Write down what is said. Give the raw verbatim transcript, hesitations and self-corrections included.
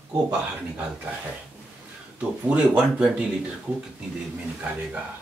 को बाहर निकालता है, तो पूरे एक सौ बीस लीटर को कितनी देर में निकालेगा?